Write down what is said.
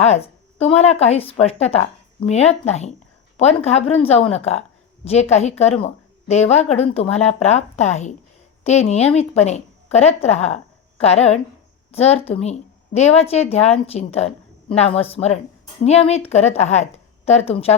आज तुम्हाला काही स्पष्टता मिळत नाही, पण घाबरून जाऊ नका. जे काही कर्म देवाकडून तुम्हाला प्राप्त आहे ते नियमितपणे करत राहा, कारण जर तुम्ही देवाचे ध्यान, चिंतन, नामस्मरण नियमित करत आहात तर तुमच्या.